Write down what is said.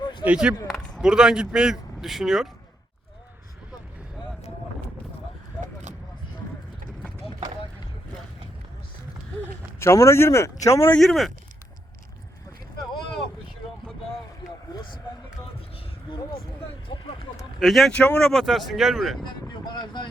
Ekip buradan gitmeyi düşünüyor. Çamura girme. Çamura girme. Egen çamura batarsın, gel buraya.